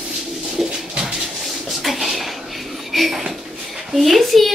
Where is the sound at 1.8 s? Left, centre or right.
Centre.